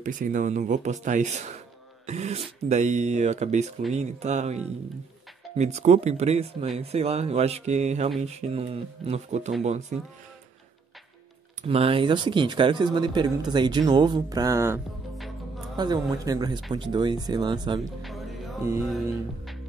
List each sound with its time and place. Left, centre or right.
0.0 s speech: right
5.6 s speech: centre
11.6 s speech: centre
15.7 s speech: centre